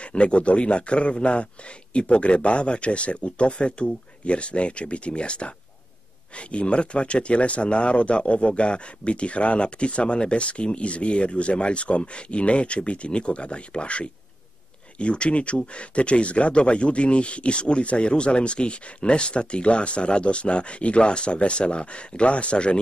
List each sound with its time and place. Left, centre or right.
0.0 s speech: left